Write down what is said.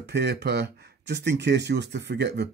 Paper, just in case you was to forget the